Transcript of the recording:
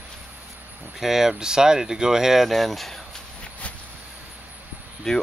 Okay, I've decided to go ahead and do